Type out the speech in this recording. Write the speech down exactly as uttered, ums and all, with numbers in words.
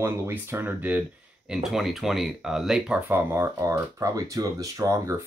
One Louise Turner did in twenty twenty, uh, Le Parfum, are, are probably two of the stronger.